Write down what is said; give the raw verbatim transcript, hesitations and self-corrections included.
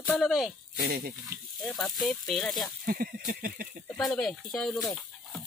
Apa lo be? Eh, pape pe lah dia. Apa lo be? Kisah dulu be.